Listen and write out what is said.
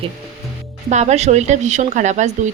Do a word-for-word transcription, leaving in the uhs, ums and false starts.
বাবার শরীরটা ভীষণ খারাপ, আজ দুই।